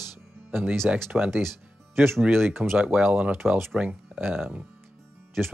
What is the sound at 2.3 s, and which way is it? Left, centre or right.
Speech, right.